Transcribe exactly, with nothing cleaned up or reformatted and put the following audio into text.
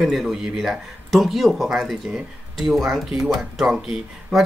Finish လို့ရေးပေးလိုက်။ Donkey ကိုခေါ်ခိုင်းစေခြင်း D O N K Y donkey။ ဒီမှာ။